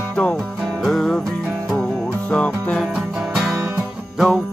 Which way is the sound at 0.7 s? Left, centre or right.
Centre.